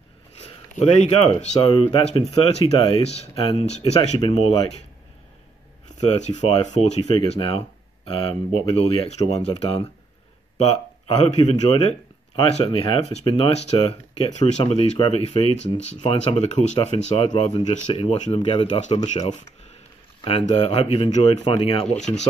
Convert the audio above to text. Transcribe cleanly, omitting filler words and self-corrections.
Well, there you go. So that's been 30 days, and it's actually been more like 35, 40 figures now, what with all the extra ones I've done. But I hope you've enjoyed it. I certainly have. It's been nice to get through some of these gravity feeds and find some of the cool stuff inside rather than just sitting watching them gather dust on the shelf. And I hope you've enjoyed finding out what's inside.